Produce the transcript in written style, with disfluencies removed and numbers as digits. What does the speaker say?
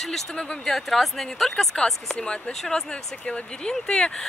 Решили, что мы будем делать разные, не только сказки снимать, но еще разные всякие лабиринты.